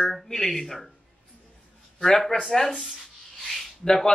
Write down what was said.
Milliliter. Represents the